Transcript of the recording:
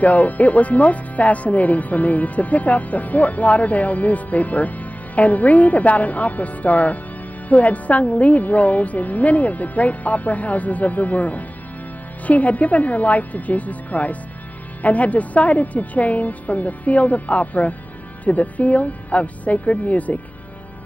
Ago, it was most fascinating for me to pick up the Fort Lauderdale newspaper and read about an opera star who had sung lead roles in many of the great opera houses of the world. She had given her life to Jesus Christ and had decided to change from the field of opera to the field of sacred music.